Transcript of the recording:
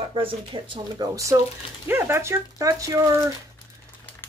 Resin kits on the go. So yeah, that's your.